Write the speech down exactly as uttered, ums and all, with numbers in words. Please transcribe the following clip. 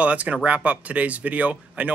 Well, that's gonna wrap up today's video. I know